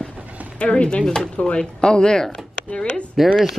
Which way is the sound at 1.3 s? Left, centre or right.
Left.